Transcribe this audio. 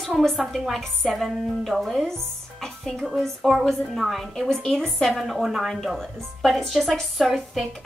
This one was something like $7. I think it was, or it was at $9. It was either $7 or $9. But it's just like so thick.